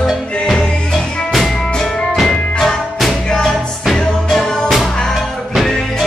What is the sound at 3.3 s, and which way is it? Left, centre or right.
Music, left.